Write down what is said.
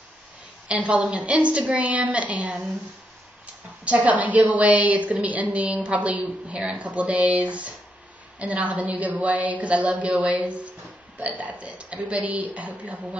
And follow me on Instagram and check out my giveaway. It's going to be ending probably here in a couple of days. And then I'll have a new giveaway because I love giveaways. But that's it. Everybody, I hope you have a wonderful